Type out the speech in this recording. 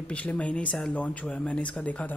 पिछले महीने ही शायद लॉन्च हुआ है, मैंने इसका देखा था।